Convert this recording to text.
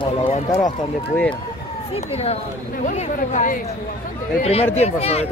Lo aguantaron hasta donde pudieron. Sí, pero el primer tiempo sobre todo.